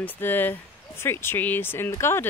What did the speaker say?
The fruit trees in the garden.